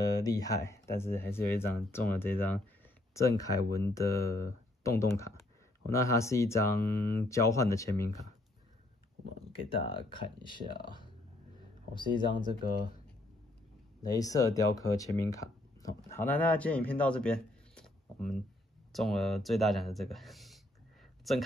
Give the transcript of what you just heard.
厉害，但是还是有一张中了这张郑凯文的洞洞卡。那它是一张交换的签名卡，我们给大家看一下啊，是一张这个镭射雕刻签名卡。好，那今天影片到这边，我们中了最大奖的这个郑。